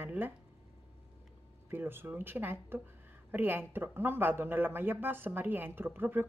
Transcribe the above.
Filo sull'uncinetto, rientro, non vado nella maglia bassa ma rientro proprio.